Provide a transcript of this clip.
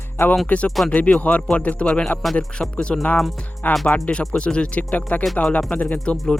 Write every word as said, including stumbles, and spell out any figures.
এবং কিছুক্ষণ রিভিউ হওয়ার পর দেখতে পারবেন আপনাদের সব কিছু নাম, বার্থডে সব কিছু যদি ঠিকঠাক থাকে তাহলে আপনাদের কিন্তু ব্লু।